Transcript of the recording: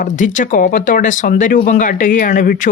വർദ്ധിച്ച കോപത്തോടെ സ്വന്തം രൂപം കാട്ടുകയാണ് ഭിക്ഷു.